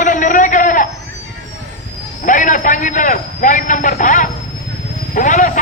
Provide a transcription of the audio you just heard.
निर्णय करावा. बाईंना सांगितलं, पॉईंट नंबर 10 तुम्हाला.